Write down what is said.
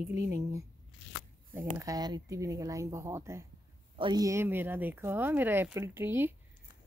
निकली नहीं है, लेकिन खैर इतनी भी निकल आई बहुत है। और ये मेरा देखो, मेरा एप्पल ट्री।